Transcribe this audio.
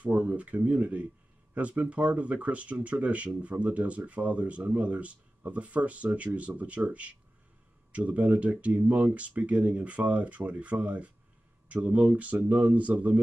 Form of community has been part of the Christian tradition from the Desert Fathers and Mothers of the first centuries of the Church, to the Benedictine monks beginning in 525, to the monks and nuns of the